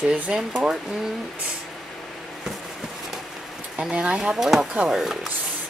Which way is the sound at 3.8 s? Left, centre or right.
Right.